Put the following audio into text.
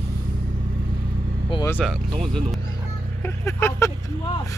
What was that? Someone's in the. I'll pick you up.